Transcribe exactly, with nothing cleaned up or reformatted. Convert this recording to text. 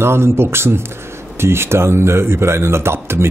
Bananenbuchsen, die ich dann äh, über einen Adapter mit